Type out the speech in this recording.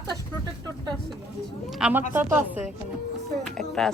আমারটা তো আছে এখানে একটা।